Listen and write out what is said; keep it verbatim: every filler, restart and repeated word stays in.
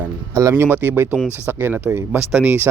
Alam nyo matibay itong sasakyan na to eh. Basta Nissan.